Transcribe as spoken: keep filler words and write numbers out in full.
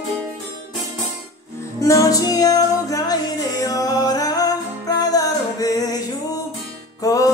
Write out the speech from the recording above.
Não tinha lugar e nem hora pra dar um beijo.